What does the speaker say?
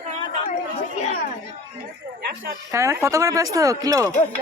কাঁকড়া কত করে বেচতো কিলো?